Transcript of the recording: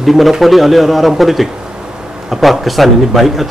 Dimonopoli oleh orang-orang politik. Apa kesan ini baik atau